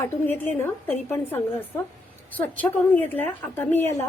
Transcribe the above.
वाटून घेतले ना तरी पण चांगलं असतं. स्वच्छ करून घेतलंय. आता मी याला